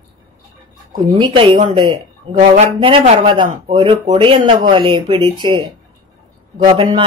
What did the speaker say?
കുഞ്ഞിക്കൈ കൊണ്ട് ഗോവർദ്ധന പർവ്വതം ഒരു കൊടിയെന്ന പോലെ പിടിച്ച് ഗോപന്മാർ.